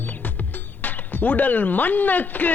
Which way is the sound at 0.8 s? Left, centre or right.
Left.